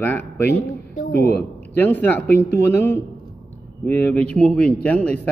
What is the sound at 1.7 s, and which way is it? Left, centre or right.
Speech, centre.